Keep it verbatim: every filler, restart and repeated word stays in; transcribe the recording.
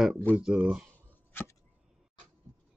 With the